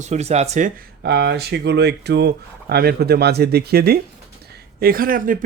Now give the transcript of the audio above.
Switch আছে, সেগুলো একটু আমি আপনাদের মাঝে দেখিয়ে দিই। এখানে আপনি।